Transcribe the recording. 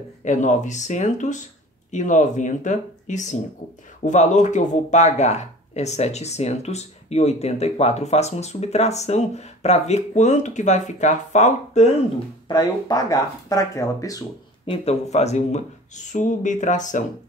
é 995. O valor que eu vou pagar é 784. Eu faço uma subtração para ver quanto que vai ficar faltando para eu pagar para aquela pessoa. Então, vou fazer uma subtração.